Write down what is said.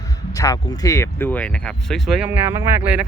ชาวกรุงเทพด้วยนะครับ สวยๆงามๆมากๆเลยนะ